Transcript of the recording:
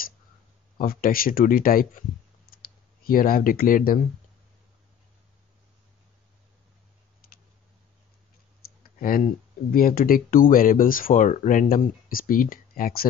of texture2D type. Here I have declared them, and we have to take two variables for random speed, x